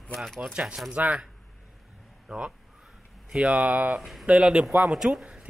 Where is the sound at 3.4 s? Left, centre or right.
Right.